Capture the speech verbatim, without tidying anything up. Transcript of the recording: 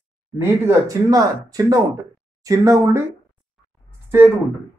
నీట్గా చిన్న చిన్న ఉంటుంది, చిన్నగా ఉండి స్ట్రేట్గా ఉంటుంది.